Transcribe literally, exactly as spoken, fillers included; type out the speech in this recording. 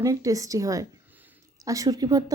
অনেক টেস্টি হয়। আর শুটকি ভর্তা।